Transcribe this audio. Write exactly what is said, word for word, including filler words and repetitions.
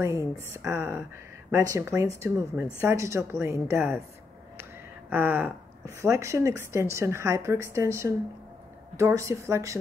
Planes, uh, matching planes to movement. Sagittal plane does uh, flexion, extension, hyperextension, dorsiflexion.